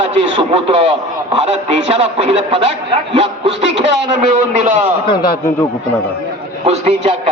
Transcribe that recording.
सुपुत्र, भारत देशाला पहिलं पदक या कुस्ती खेळानं मिळवून दिलं. कुस्तीच्या.